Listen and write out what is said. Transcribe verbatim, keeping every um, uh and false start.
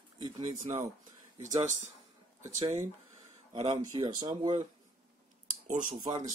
It needs now is just a chain around here somewhere, also varnish.